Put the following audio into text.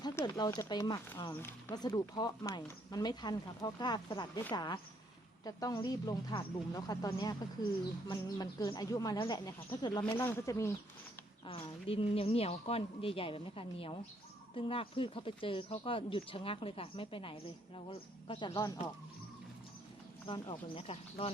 ถ้าเกิดเราจะไปหมัก วัสดุเพาะใหม่ มันไม่ทันค่ะเพราะกล้าสลัดยายจ๋า จะต้องรีบลงถาดหลุมแล้วค่ะ ตอนนี้ก็คือมันเกินอายุมาแล้วแหละเนี่ยค่ะ ถ้าเกิดเราไม่ร่อนก็จะมี ดินเหนียวๆก้อนใหญ่ๆแบบนี้ค่ะเหนียวซึ่งรากพืชเขาไปเจอเขาก็หยุดชะงักเลยค่ะ ไม่ไปไหนเลย เราก็จะร่อนออก ร่อนออกแบบนี้ค่ะร่อน